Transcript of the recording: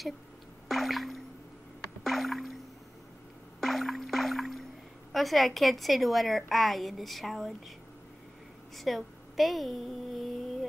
Also, I can't say the letter I in this challenge. So, bye.